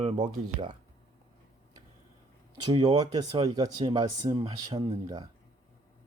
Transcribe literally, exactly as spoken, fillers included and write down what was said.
먹이리라. 주 여호와께서 이같이 말씀하셨느니라.